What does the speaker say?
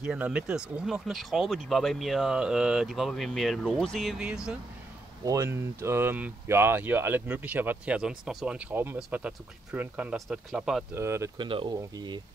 Hier in der Mitte ist auch noch eine Schraube, die war bei mir lose gewesen. Und ja, hier alles Mögliche, was hier sonst noch so an Schrauben ist, was dazu führen kann, dass das klappert, das könnt ihr auch irgendwie.